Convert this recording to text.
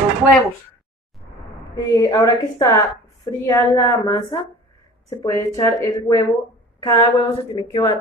Los huevos. Ahora que está fría la masa, se puede echar el huevo. Cada huevo se tiene que